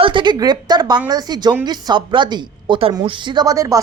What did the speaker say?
থেকে গ্রেপ্তার বাংলাদেশি জঙ্গি সাবরাদি ও তার মুর্শিদাবাদের।